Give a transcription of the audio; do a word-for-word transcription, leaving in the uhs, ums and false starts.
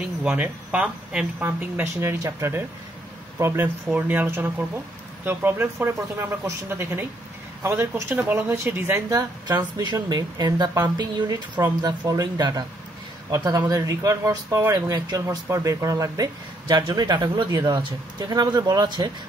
ওয়ানের pump and pumping machinery চ্যাপ্টারের problem four নিয়ে আলোচনা করব। তো প্রবলেম ফোরে প্রথমে আমরা কোশ্চেনটা দেখে নেই। আমাদের কোশ্চেনে বলা হয়েছে design the transmission main and the pumping unit from the following data. অর্থাৎ আমাদের required horse power এবং actual horse power বের করা লাগবে, যার জন্য এই ডাটাগুলো দিয়ে দেওয়া আছে। এখানে আমাদের বলা আছে।